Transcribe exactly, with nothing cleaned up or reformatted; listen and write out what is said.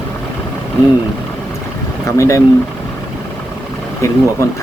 อืม เขาไม่ได้ เห็นหัวคน